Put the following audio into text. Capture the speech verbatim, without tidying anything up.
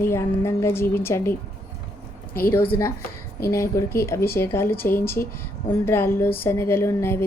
ఆనందంగా జీవించండి. ఈ రోజున వినాయకుడికి అభిషేకాలు చేయించి ఉండ్రాళ్ళు, శనగలు నైవేద్యం.